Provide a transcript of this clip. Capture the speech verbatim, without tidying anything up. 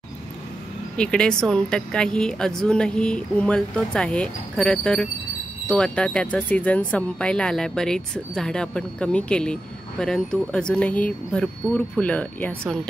इकडे सोनटक्काही अजूनही उमलतोच आहे. खरं तर तो आता त्याचा सीझन संपायला आला आहे, बरीच झाडं आपण कमी केली, परंतु अजूनही भरपूर फुलं या सोनटक्क्याला.